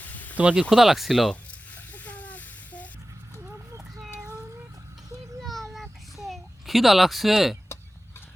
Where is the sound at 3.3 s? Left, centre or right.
Right.